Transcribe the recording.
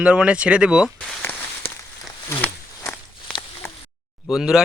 সুন্দরবনে ছেড়ে দেব। বন্ধুরা।